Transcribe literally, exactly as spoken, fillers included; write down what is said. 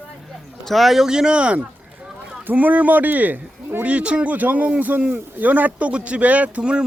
자, 여기는 두물머리 우리 친구 정흥순 연핫도그집의 두물.